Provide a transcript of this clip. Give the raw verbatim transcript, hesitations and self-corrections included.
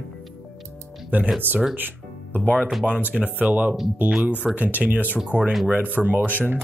Then hit search. The bar at the bottom is gonna fill up, blue for continuous recording, red for motion.